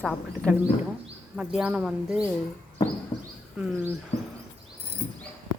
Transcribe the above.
சாப்பிட்டுட்டு கிளம்பிட்டோம். மத்தியானம் வந்து.